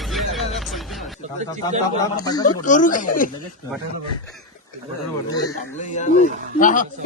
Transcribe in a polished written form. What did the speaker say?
करू.